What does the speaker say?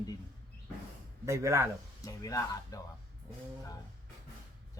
ดิน ได้เวลาแล้ว ได้เวลาอัดแล้วครับ โอ้ จะ